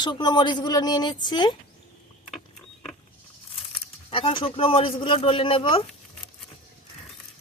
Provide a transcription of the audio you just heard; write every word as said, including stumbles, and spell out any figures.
শুকনো মরিচগুলো নিয়ে নিচ্ছি। এখন শুকনো মরিচগুলো ডলে নেব।